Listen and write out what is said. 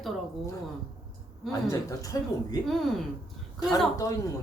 있더라고. 앉아 있다 철봉 위에? 응. 그래서 다리 떠 있는.